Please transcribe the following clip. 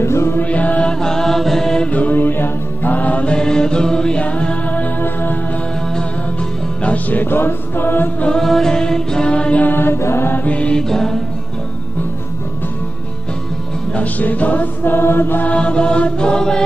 Haleluja, haleluja, haleluja. Naš je Gospod koren kralja Davida. Naš je Gospod lavo.